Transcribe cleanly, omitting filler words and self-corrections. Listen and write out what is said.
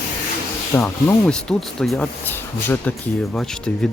Так, ну ось тут стоять вже такі, бачите, від.